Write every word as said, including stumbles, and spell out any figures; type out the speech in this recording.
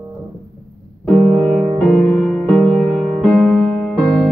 (no speech)